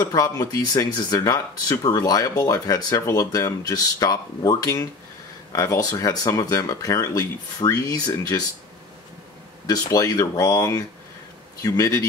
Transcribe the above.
The problem with these things is they're not super reliable. I've had several of them just stop working. I've also had some of them apparently freeze and just display the wrong humidity.